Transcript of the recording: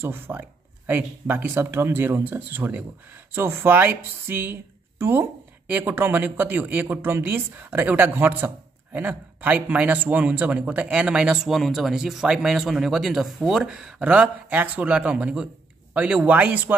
So 5 है, बाँकी सब term zero हुन्छ, सो छोडिदिएको। सो 5c2 ए को टर्म भनेको कति हो? ए को टर्म this र एउटा घट्छ हैन, 5 माइनस 1 हुन्छ भनेको त n minus 1 हुन्छ भनेपछि 5 माइनस 1 भनेको कति हुन्छ? 4। र x को टर्म भनेको अहिले y square.